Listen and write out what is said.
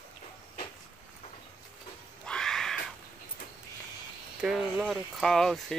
Wow. There are a lot of cows here.